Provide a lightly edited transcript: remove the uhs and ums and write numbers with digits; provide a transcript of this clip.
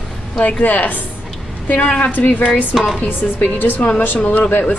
Like this. They don't have to be very small pieces, but you just want to mush them a little bit with